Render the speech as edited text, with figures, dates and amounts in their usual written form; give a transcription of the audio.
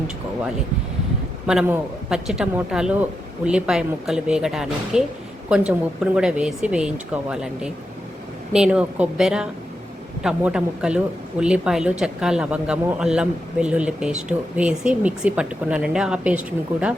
వేయించుకోవాలి. మనము పచ్చి టమోటాలు ఉల్లిపాయ ముక్కలు వేగడానికి కొంచెం ఉప్పును కూడా వేసి వేయించుకోవాలండి. నేను కొబ్బరి, టమోటా ముక్కలు, ఉల్లిపాయలు, చెక్క, లవంగము, అల్లం వెల్లుల్లి పేస్టు వేసి మిక్సీ పట్టుకున్నానండి. ఆ పేస్టును కూడా.